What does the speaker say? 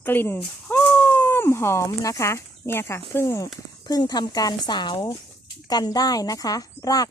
กลิ่นหอมหอมนะคะ เนี่ยค่ะเพิ่งทำการสาว กันได้นะคะ ราก